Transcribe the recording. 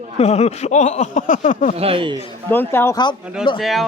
โอ้ เฮ้ย โดนแซวครับ โดนแซว